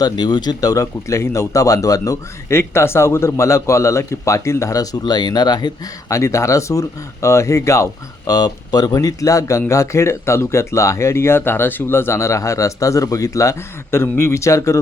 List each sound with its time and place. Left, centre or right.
0.0 s speech: left
2.5 s speech: left
6.1 s speech: left
8.3 s speech: left